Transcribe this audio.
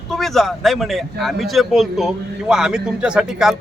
तुम्ही जा. नाही म्हणे, आम्ही जे बोलतो किंवा आम्ही तुमच्यासाठी काल.